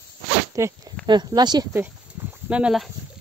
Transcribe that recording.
对，拉些，对，慢慢来。